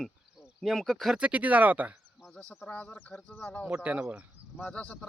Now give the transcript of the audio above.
नेमकं खर्च किती झाला होता? माझा 17,000 खर्च झाला होता. मोठ्यानं बोला. माझा 17.